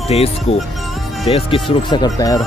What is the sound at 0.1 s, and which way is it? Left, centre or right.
Speech, left.